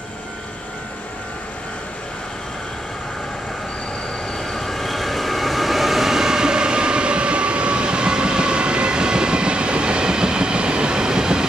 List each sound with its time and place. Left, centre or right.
4.5 s train: centre